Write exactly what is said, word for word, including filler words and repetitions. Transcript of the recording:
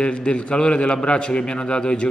Del, del calore dell'abbraccio che mi hanno dato i giocatori.